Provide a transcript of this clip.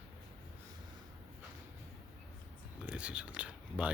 AC চলছে। By.